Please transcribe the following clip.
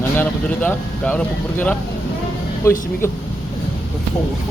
Nga na po dito ah. Kaon na po burger ah. Uy, simigo.